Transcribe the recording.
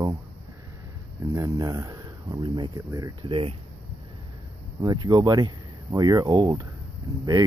And then I'll remake it later today. I'll let you go, buddy. Well, you're old and big.